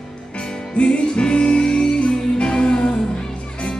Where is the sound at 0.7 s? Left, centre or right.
Left.